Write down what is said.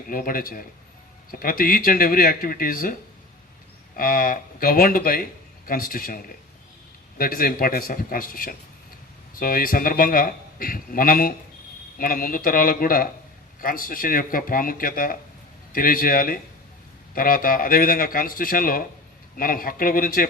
లోబడే చేయాలి. సో ప్రతి each and every activities governed by constitution only. That is the importance of constitution. So ఈ సందర్భంగా మనము మన ముందు తరాలకు కూడా కాన్స్టిట్యూషన్ యొక్క ప్రాముఖ్యత తెలియజేయాలి. తర్వాత అదేవిధంగా కాన్స్టిట్యూషన్లో మనం హక్కుల గురించి.